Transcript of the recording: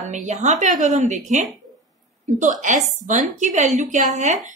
में यहाँ पे अगर हम देखें तो S1 की वैल्यू क्या है?